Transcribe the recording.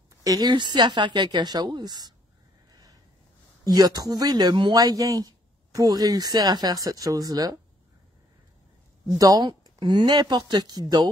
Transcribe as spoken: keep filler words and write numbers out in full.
Réussi à faire quelque chose. Il a trouvé le moyen pour réussir à faire cette chose-là. Donc, n'importe qui d'autre.